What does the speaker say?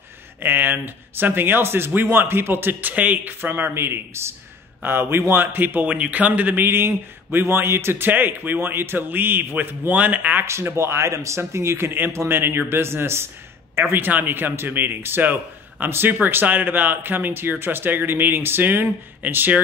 And something else is we want people to take from our meetings. We want people, when you come to the meeting, we want you to take. We want you to leave with one actionable item, something you can implement in your business every time you come to a meeting. So I'm super excited about coming to your Trustegrity meeting soon and